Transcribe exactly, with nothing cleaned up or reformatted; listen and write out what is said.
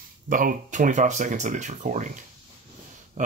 The whole twenty-five seconds that it's recording.